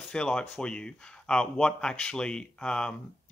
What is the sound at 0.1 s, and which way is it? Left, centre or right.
Speech, centre.